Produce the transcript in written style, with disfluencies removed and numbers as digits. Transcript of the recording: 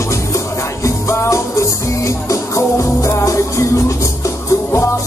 Now you found the secret code I use to wash.